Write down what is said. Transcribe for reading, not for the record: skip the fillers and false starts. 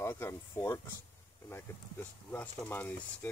On forks, and I could just rest them on these sticks.